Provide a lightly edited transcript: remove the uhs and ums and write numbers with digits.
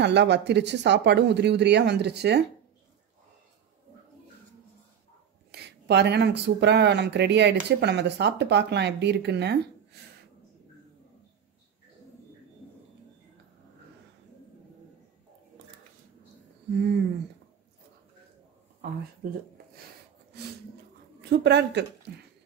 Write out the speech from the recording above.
நல்லா வத்திருச்சு. சாப்பாடும் உதிரி உதிரியாக வந்துருச்சு. பாருங்கள், நமக்கு சூப்பராக நமக்கு ரெடி ஆகிடுச்சு. இப்போ நம்ம அதை சாப்பிட்டு பார்க்கலாம் எப்படி இருக்குன்னு. சூப்பராக இருக்குது.